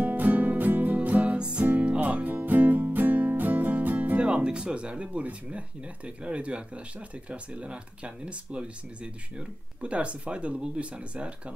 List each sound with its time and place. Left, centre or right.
0.0 s music: right
1.4 s music: right
1.7 s music: right
4.2 s speech: right